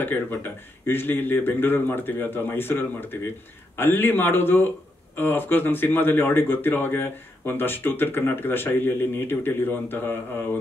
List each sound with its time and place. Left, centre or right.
0.0 s speech: left